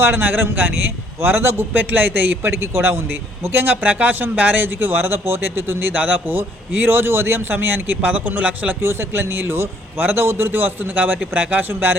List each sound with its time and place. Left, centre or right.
0.0 s a man's voice: right
2.5 s a man's voice: right
8.8 s a man's voice: right